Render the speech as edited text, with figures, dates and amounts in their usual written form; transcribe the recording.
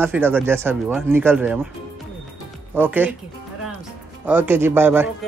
फिर अगर जैसा भी हुआ निकल रहे हैं हम। ओके ठीक है, आराम से। ओके जी, बाय बाय।